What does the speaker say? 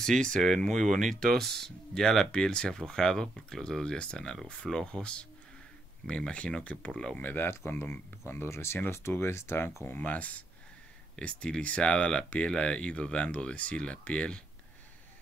Sí, se ven muy bonitos. Ya la piel se ha aflojado porque los dedos ya están algo flojos. Me imagino que por la humedad, cuando recién los tuve estaban como más estilizada la piel, ha ido dando de sí la piel.